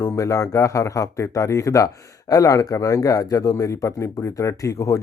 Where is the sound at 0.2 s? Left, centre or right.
Left.